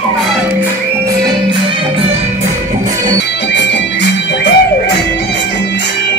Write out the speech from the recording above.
(no speech)